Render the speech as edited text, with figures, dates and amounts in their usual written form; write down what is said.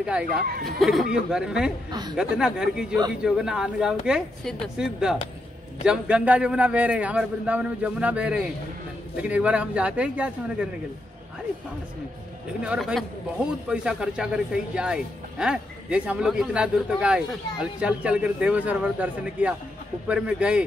आएगा, लेकिन ये घर में गतना घर की जोगी जोगना आन गाँव के सिद्ध। जब गंगा जमुना बह रहे हैं, हमारे वृंदावन में जमुना बह रहे हैं, लेकिन एक बार हम जाते हैं क्या स्मरण करने के लिए? अरे पास में, लेकिन और भाई बहुत पैसा खर्चा कर कहीं जाए हैं, जैसे हम लोग इतना दूर तक आए और चल चल कर देव सरोवर दर्शन किया, ऊपर में गए।